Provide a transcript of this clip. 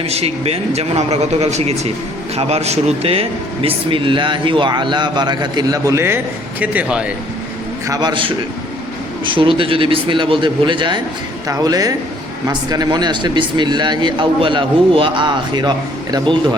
শিখবেন, যেমন আমরা গতকাল শিখেছি, খাবার শুরুতে বিসমিল্লাহি ওয়া আলা বারাকাতিল্লাহ বলে খেতে হয়। খাবার শুরুতে যদি বিসমিল্লাহ বলতে ভুলে যায়, তাহলে মাঝখানে মনে আসলে বিসমিল্লাহি আউয়ালাহু ওয়া আখিরাহ এটা বলতে হয়।